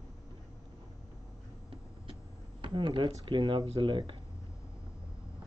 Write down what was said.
And let's clean up the leg.